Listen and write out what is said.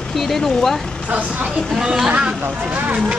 พี่ได้รู้ว่า